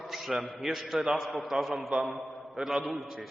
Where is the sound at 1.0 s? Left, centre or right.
Centre.